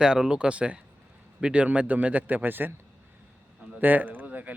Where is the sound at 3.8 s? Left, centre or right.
Right.